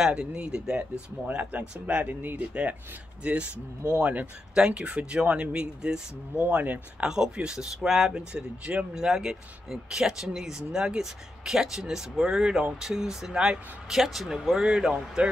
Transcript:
Somebody needed that this morning. I think somebody needed that this morning. Thank you for joining me this morning. I hope you're subscribing to the Gem Nugget and catching these nuggets, catching this word on Tuesday night, catching the word on Thursday.